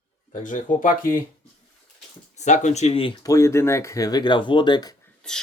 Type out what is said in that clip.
Także chłopaki zakończyli pojedynek, wygrał Włodek.